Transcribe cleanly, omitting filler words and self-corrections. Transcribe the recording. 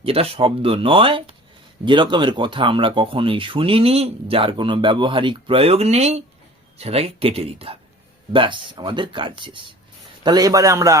যেটা শব্দ নয়, যেরকমের কথা আমরা কখনোই শুনিনি, যার কোনো ব্যবহারিক প্রয়োগ নেই, সেটাকে কেটে দিতে হবে। ব্যাস, আমাদের কাজ শেষ। তাহলে এবারে আমরা